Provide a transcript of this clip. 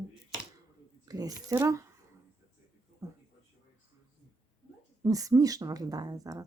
Клестера. Він смішно виглядає зараз.